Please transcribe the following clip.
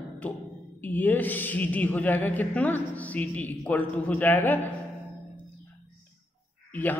तो ये CD हो जाएगा कितना, CD equal to हो जाएगा, यहाँ।